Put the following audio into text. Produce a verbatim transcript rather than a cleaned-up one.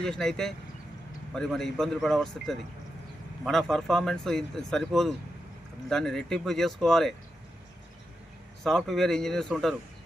అయితే మరి మన ఇబ్బందులు పడవలసి వస్తుంది. మన పర్ఫార్మెన్స్ ఇంత సరిపోదు, దాన్ని రెట్టింపు చేసుకోవాలి. సాఫ్ట్వేర్ ఇంజనీర్స్ ఉంటారు.